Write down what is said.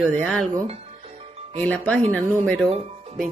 De algo. En la página número